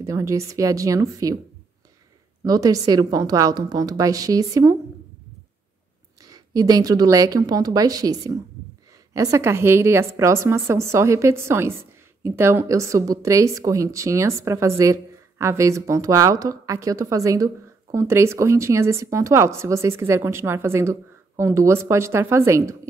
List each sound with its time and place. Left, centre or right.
0.0 s a woman's voice: centre
2.4 s a woman's voice: centre
6.2 s a woman's voice: centre